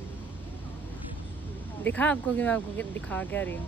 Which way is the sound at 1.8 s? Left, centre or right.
Centre.